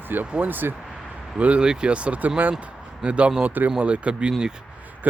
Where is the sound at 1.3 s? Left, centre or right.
Right.